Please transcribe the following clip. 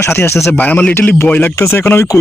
সাথে আসতেছে ভাই, আমার লিটারলি ভয় লাগতেছে এখন আমি।